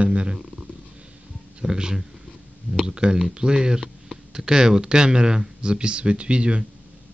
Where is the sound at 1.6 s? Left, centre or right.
Centre.